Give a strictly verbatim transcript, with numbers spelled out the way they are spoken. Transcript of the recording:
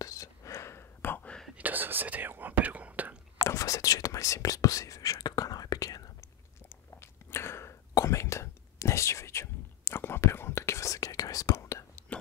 Bom, então se você tem alguma pergunta, vamos fazer do jeito mais simples possível, já que o canal é pequeno. Comenta neste vídeo alguma pergunta que você quer que eu responda.